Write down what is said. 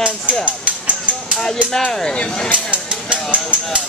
Are you married?